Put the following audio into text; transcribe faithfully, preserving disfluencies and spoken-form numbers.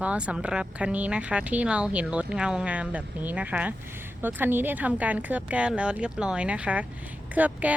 ก็สำหรับคันนี้นะคะที่เราเห็นรถเงางามแบบนี้นะคะ รถคันนี้ได้ทำการเคลือบแก้วแล้วเรียบร้อยนะคะ เคลือบแก้ว